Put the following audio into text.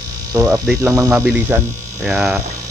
So update lang ng mabilisan. Kaya